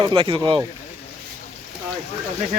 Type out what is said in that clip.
না কিছু কও।